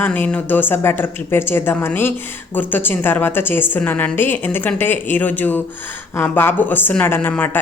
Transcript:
నేను dosa batter prepare చేద్దామని గుర్తొచ్చిన తర్వాత చేస్తున్నానండి. ఎందుకంటే ఈరోజు బాబు వస్తున్నాడు అన్నమాట.